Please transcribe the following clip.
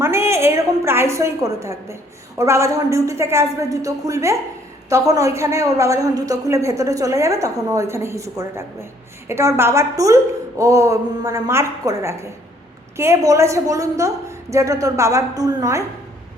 মানে এইরকম প্রায়শই করে থাকবে। ওর বাবা যখন ডিউটি থেকে আসবে, জুতো খুলবে, তখন ওইখানে ওর বাবা যখন জুতো খুলে ভেতরে চলে যাবে, তখন ও ওইখানে হিসু করে রাখবে। এটা ওর বাবার টুল, ও মানে মার্ক করে রাখে। কে বলেছে বলুন তো যে ওটা তোর বাবার টুল নয়?